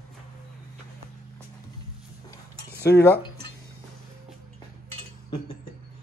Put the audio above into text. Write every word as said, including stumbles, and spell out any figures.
Celui-là.